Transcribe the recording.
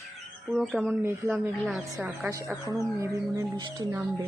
পুরো কেমন মেঘলা মেঘলা আছে আকাশ, এখনও মেবি মনে হয় বৃষ্টি নামবে।